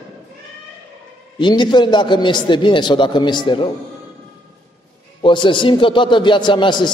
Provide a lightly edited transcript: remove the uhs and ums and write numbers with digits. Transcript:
Indiferent dacă mi este bine sau dacă mi este rău. O să simt că toată viața mea se